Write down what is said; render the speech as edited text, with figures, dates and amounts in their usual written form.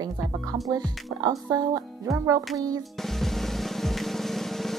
Things I've accomplished, but also, drum roll please.